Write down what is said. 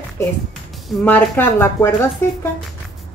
Es marcar la cuerda seca.